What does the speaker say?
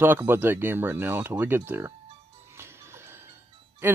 Talk about that game right now until we get there.